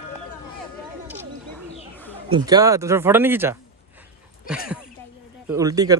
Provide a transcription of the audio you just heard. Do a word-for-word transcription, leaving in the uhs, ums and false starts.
क्या तुमसे फोटो नहीं खींचा? उल्टी कर।